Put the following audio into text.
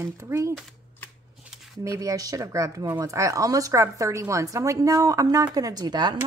And 3. Maybe I should have grabbed more ones. I almost grabbed 30 ones. And I'm like, no, I'm not going to do that. I'm